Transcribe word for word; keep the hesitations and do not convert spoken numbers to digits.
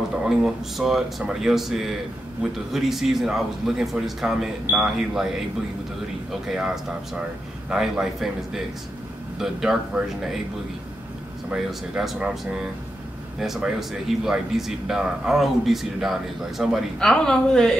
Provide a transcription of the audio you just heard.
Was the only one who saw it. Somebody else said, with the hoodie season, I was looking for this comment. Nah, he like A Boogie with the hoodie. Okay, I'll stop, sorry. Nah, he like Famous Dex, the dark version of A Boogie. Somebody else said, that's what I'm saying. Then somebody else said he like D C the Don. I don't know who D C the Don is. Like somebody. I don't know who that